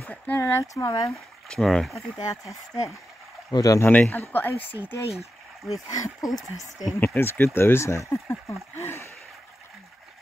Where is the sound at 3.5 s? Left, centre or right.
Left.